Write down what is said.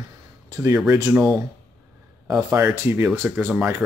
To the original FireTV, it looks like there's a micro